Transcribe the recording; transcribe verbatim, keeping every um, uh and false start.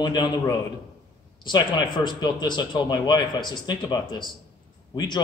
Going down the road. It's like when I first built this, I told my wife, I says, think about this. We drove.